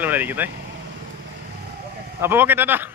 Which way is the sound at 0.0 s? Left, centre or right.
Centre.